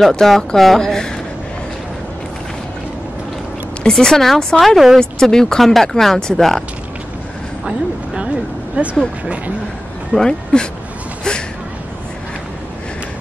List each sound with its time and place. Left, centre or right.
0.1 s speech: centre
0.7 s a sound: centre
3.9 s speech: centre
7.6 s speech: centre
8.8 s speech: right
10.1 s speech: centre